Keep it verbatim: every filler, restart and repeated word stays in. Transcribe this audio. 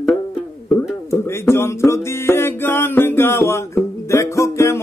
এই যন্ত্র দিয়ে গান গাওয়া দেখো কেমন।